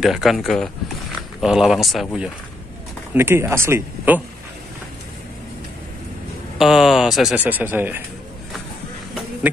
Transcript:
Pindahkan ke Lawang Sewu ya. Niki asli. Oh. Saya.